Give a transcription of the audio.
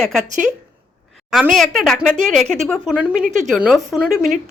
দেখাচ্ছি। আমি একটা ঢাকনা দিয়ে রেখে দিব 15 মিনিটের জন্য। 15 মিনিট।